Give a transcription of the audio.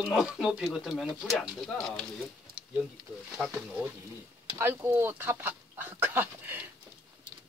높이 같으면 불이 안 들어가. 그 연기 그 밖으로 나오지. 아이고, 다 바.